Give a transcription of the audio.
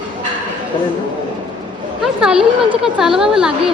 चालेल ना? काय चालेल म्हणजे काय, चालवावं लागेल.